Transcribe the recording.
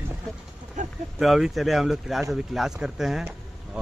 तो अभी चले हम लोग क्लास, अभी क्लास करते हैं।